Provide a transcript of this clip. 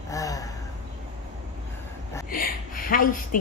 Heisting.